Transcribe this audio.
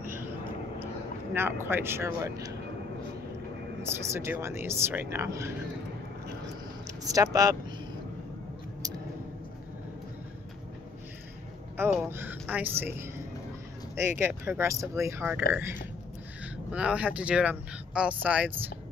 Not quite sure what I'm supposed to do on these right now. Step up. Oh, I see. They get progressively harder. Well, now I'll have to do it on all sides.